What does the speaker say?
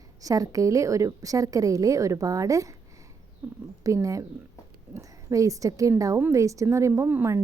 ശർക്കരയിൽ ഒരുപാട് പിന്നെ വേസ്റ്റൊക്കെ ഉണ്ടാവും. വേസ്റ്റ് എന്ന് പറയുമ്പം.